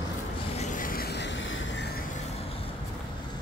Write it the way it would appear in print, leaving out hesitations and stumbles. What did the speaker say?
(no speech)